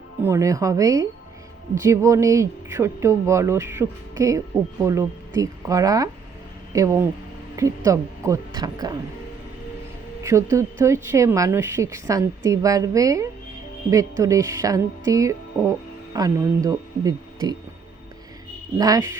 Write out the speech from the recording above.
মনে হবে জীবনের ছোট বড় সুখকে উপলব্ধি করা এবং কৃতজ্ঞ থাকা। চতুর্থ হচ্ছে মানসিক শান্তি বাড়বে, ভেতরের শান্তি ও আনন্দ বৃদ্ধি। লাস্ট।